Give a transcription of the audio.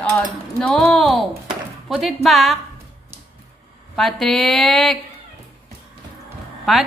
Oh, no. Put it back. Patrick.